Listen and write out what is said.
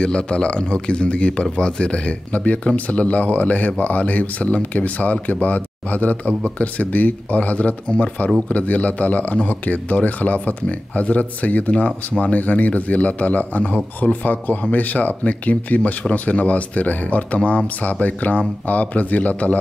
अल्लाह ताला अन्हु की ज़िंदगी पर वाज़े रहे। नबी अकरम सल्लल्लाहु अलैहि वसल्लम के विसाल के बाद हज़रत अबू बकर सिद्दीक और हज़रत उमर फ़ारूक रज़ी अल्लाह ताला अन्हु के दौरे खिलाफत में हज़रत सैयदना उस्मान गनी रज़ी अल्लाह ताला अन्हु खुलफा को हमेशा अपने कीमती मशवरों से नवाजते रहे और तमाम सहाबा इकराम आप रज़ी अल्लाह ताला।